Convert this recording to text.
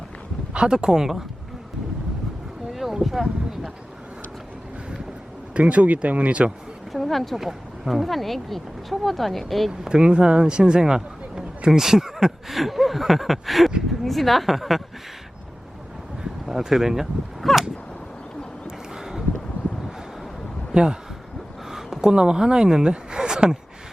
하드코어인가? 일로 오셔야 합니다. 등초기 때문이죠. 등산 초보. 어. 등산 애기. 초보도 아니고 애기. 등산 신생아. 등신. 등신아. 아, 어떻게 됐냐? 야, 벚꽃나무 하나 있는데? 산에.